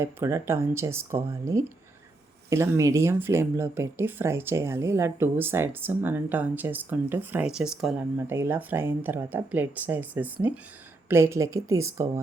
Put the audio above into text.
వైపు కూడా టర్న్ చేసుకోవాలి. ఇలా మీడియం ఫ్లేమ్లో పెట్టి ఫ్రై చేయాలి. ఇలా టూ సైడ్స్ మనం టర్న్ చేసుకుంటూ ఫ్రై చేసుకోవాలన్నమాట. ఇలా ఫ్రై అయిన తర్వాత ప్లేట్ సైజెస్ని ప్లేట్లోకి తీసుకోవాలి.